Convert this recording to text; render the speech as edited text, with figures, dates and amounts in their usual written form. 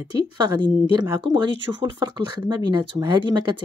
فغادي ندير معكم وغادي تشوفوا الفرق الخدمة بيناتهم. هذه ما.